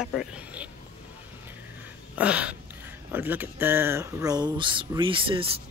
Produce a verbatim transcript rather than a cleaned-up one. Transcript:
Separate. Uh, look at the Rose Reese's.